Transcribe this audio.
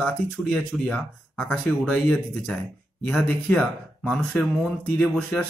লাথি ছুড়িয়া ছুড়িয়া আকাশে উড়াইয়া দিতে চায়। ইহা দেখিয়া মানুষের মন তীরে বসিয়া।